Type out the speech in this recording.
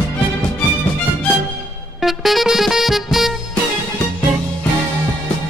(no speech)